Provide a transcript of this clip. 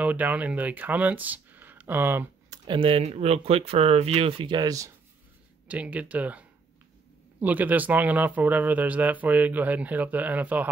Down in the comments. And then real quick for a review, if you guys didn't get to look at this long enough or whatever, there's that for you. Go ahead and hit up the NFL.